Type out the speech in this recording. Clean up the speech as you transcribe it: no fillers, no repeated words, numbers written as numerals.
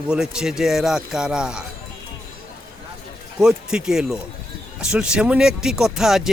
বলেছে যে এরা কারা, কই থেকে এলো। আসলে সেমনই একটি কথা যে।